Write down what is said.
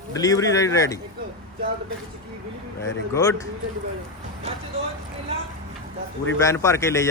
Delivery ready, very good. پوری van بھر کے لے۔